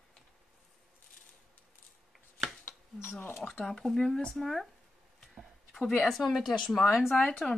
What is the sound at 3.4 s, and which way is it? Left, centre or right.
Speech, centre.